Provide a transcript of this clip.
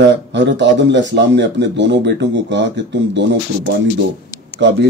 हज़रत आदम अलैहिस्सलाम ने अपने दोनों बेटों को कहा कि तुम दोनों कुर्बानी दो। काबील।